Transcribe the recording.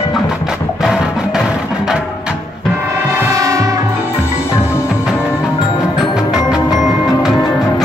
(no speech)